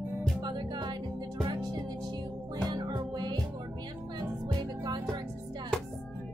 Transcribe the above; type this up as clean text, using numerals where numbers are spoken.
Father God, the direction that you plan our way, Lord, man plans his way, but God directs his steps.